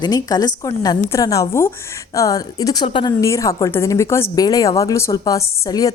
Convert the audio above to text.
ಕಲಿಸ್ಕೊಂಡ ನಂತರ ನಾವು ಇದಕ್ಕೆ ಸ್ವಲ್ಪ ನಾನು ನೀರು ಹಾಕ್ಕೊಳ್ತಾ ಇದ್ದೀನಿ. Because ಬೇಳೆ ಯಾವಾಗಲೂ ಸ್ವಲ್ಪ ಸಳಿಯ.